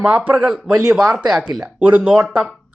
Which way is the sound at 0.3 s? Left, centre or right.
Centre.